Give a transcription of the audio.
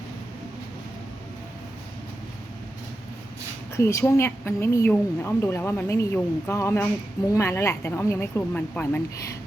คือช่วงเนี้ยมันไม่มียุงแม่อ้อมดูแล้วว่ามันไม่มียุงก็แม่อ้อมมุ้งมาแล้วแหละแต่แม่อ้อมยังไม่คลุมมันปล่อยมัน